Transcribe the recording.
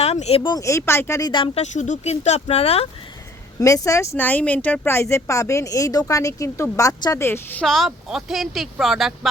এবং এই পাইকারি দামটা শুধু কিন্তু আপনারা মেসার্স নাইম এন্টারপ্রাইজে পাবেন। এই দোকানে কিন্তু বাচ্চাদের সব অথেন্টিক প্রোডাক্ট।